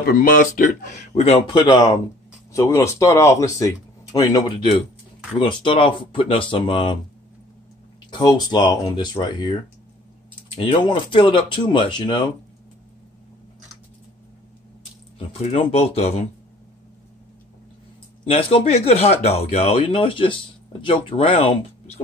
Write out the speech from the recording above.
And mustard. We're going to put, so we're going to start off, let's see, I don't even know what to do. We're going to start off putting us some coleslaw on this right here. And you don't want to fill it up too much, you know. I'm going to put it on both of them. Now, it's going to be a good hot dog, y'all. You know, it's just, I joked around. It's going